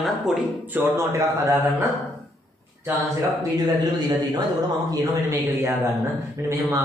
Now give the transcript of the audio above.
පොඩි short note එකක් හදාගන්න chance එකක් වීඩියෝ එක ඇතුළේම දීලා තියෙනවා. එතකොට මම කියනවා මෙන්න මේක ලියා ගන්න. මෙන්න මෙහෙම.